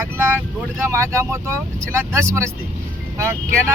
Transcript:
આગલા દોડગામ આ ગામો તો છેલ્લા 10 વર્ષથી કેનાલ.